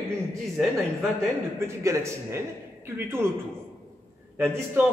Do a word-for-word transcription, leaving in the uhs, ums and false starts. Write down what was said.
D'une dizaine à une vingtaine de petites galaxies naines qui lui tournent autour. La distance